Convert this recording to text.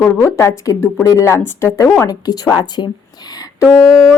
করব। তো আজকে দুপুরের লাঞ্চটাতেও অনেক কিছু আছে। তো।